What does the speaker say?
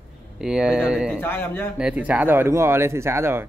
Thì bây giờ lên thị xã em nhé. Lên thị xã rồi, đúng rồi, lên thị xã rồi.